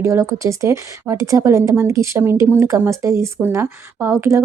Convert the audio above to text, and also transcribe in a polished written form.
వీడియోలోకి వచ్చేస్తే వట్టి చేపలు ఎంతమందికి ఇష్టం? ఇంటి ముందు కమ్మస్తే తీసుకున్నా. పావు కిలో.